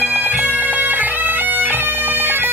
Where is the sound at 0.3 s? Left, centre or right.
Right.